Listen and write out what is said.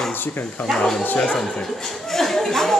She can come out and share something.